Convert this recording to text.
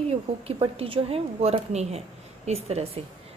ये हुक की पट्टी जो है वो रखनी है इस तरह से।